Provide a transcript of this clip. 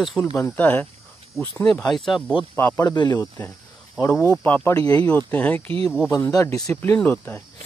Successful बनता है उसने भाई साहब बहुत पापड़ बेले होते हैं, और वो पापड़ यही होते हैं कि वो बंदा डिसिप्लिन्ड होता है।